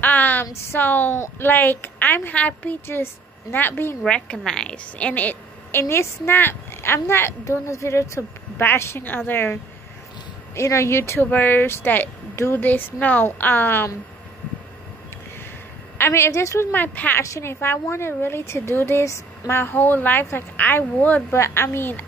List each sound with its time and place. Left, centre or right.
0.0 s a sound: left
0.5 s a woman's voice: left
4.0 s a woman's voice: centre; by 11.2 s left
11.2 s a woman's voice: left
16.0 s a woman's voice: left
16.7 s a woman's voice: left
17.2 s a woman's voice: left